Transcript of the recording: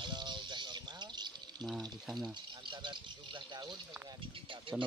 Nah, di sana. Antara jumlah daun dengan Sana.